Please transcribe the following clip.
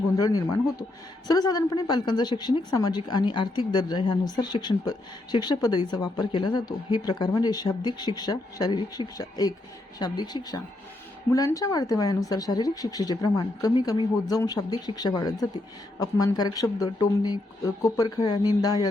गोंधळ निर्माण होतो. सर्वसाधारणपणे पालकांचा शैक्षणिक, सामाजिक आणि आर्थिक दर्जा ह्यानुसार शिक्षा पद्धतीचा वापर केला जातो. हे प्रकार म्हणजे शाब्दिक शिक्षा, शारीरिक शिक्षा. एक, शाब्दिक शिक्षा. मुलांच्या वाढत्या वयानुसार शारीरिक शिक्षेचे प्रमाण कमी कमी होत जाऊन शाब्दिक शिक्षा वाढत जाते. अपमानकारक शब्द, टोमणे, कोपरखळ्या, निंदा या.